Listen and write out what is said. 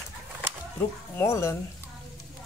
Broekmolen.